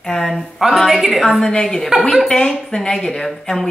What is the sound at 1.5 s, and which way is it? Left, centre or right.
A woman's voice, centre.